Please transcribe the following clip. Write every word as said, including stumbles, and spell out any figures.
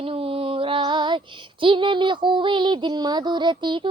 നൂറായി ചിനമിൽ ഹുവലിതിൻ മധുര തിരു.